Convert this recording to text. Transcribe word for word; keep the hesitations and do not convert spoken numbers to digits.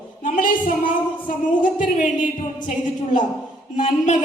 നമ്മൾ ഈ സമാ സമൂഹത്തിന് വേണ്ടിയിട്ട് ചെയ്തിട്ടുള്ള നന്മകൾ.